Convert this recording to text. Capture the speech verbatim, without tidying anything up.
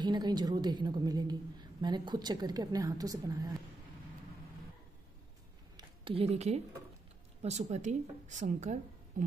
कहीं ना कहीं ज़रूर देखने को मिलेंगी। मैंने खुद चेक करके अपने हाथों से बनाया है। तो ये देखिए, पशुपति, शंकर।